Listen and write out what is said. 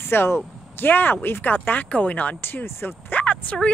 So yeah, we've got that going on too. So that's really